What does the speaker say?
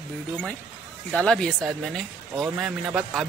Video में डाला भी है शायद मैंने। और मैं अमीनाबाद आ।